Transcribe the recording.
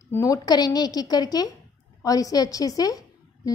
Note करेंगे एक एक करके और इसे अच्छे से।